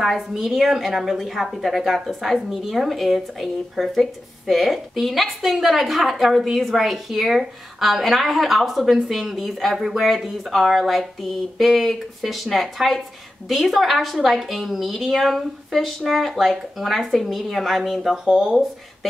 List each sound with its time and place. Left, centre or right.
0.0 s a woman's voice: centre